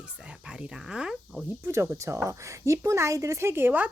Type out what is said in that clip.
있어요. 발이랑. 이쁘죠, 그쵸? 이쁜 아이들 3개와.